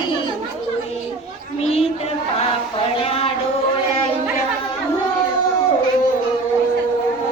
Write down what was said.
मीत पापण्या डोळ्यांच्या हो.